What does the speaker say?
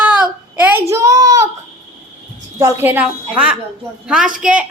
এই জোঁক, জল খেয়ে নাও। হাঁসকে।